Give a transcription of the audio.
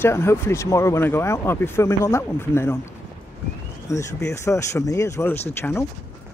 And hopefully tomorrow when I go out, I'll be filming on that one from then on. And this will be a first for me as well as the channel.